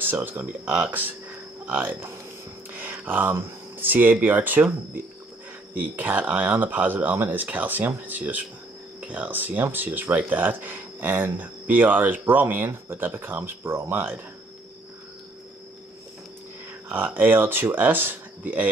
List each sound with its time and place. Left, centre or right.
0.0 s speech: right
16.9 s speech: right